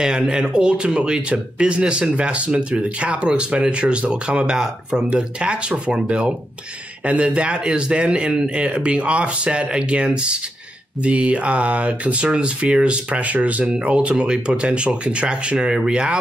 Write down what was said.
And ultimately to business investment through the capital expenditures that will come about from the tax reform bill. And that is then in being offset against the concerns, fears, pressures, and ultimately potential contractionary